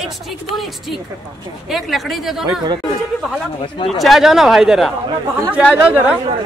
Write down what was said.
एक स्टिक दो ना, एक स्टिक, एक लकड़ी दे दो ना। मुझे भी भाला। पीछे आ जाओ ना भाई, जरा पीछे आ जाओ जरा।